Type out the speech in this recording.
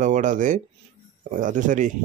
ஓடாது. அது சரி.